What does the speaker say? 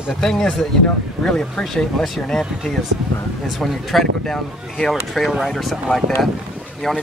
The thing is that you don't really appreciate unless you're an amputee is when you try to go down a hill or trail ride or something like that, you only